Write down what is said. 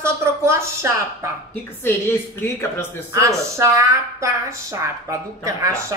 Só trocou a chapa. O que que seria? Explica para as pessoas. A chapa do Então tá.